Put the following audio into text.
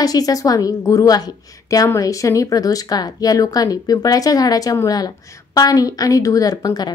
राशीचा स्वामी गुरु आहे, त्यामुळे शनी प्रदोष काळात या लोकांनी पिंपळाच्या झाडाच्या मुळाला पाणी आणि दूध अर्पण करावे.